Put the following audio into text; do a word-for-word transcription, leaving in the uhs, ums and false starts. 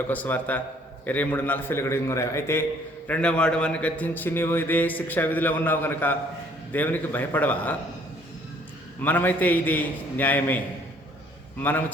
సువార్త ఇరవై మూడు నలభై కూడా. అయితే రెండో వాడు వాడిని గద్దించి, నీవు ఇదే శిక్షా విధిలో ఉన్నావు కనుక దేవునికి భయపడవా? మనమైతే ఇది న్యాయమే. మనం.